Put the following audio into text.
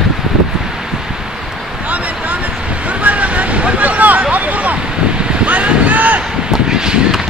Devam et, devam et. Dur bayram, durma, abi durma. Bayram gel.